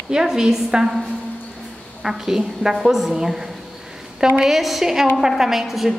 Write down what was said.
E a vista aqui da cozinha. Então, este é um apartamento de